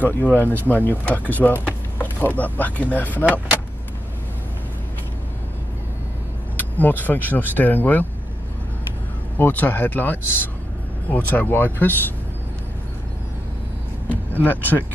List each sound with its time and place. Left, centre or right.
0.0 s speech: left
6.6 s speech: left
9.4 s speech: left
14.0 s vehicle: left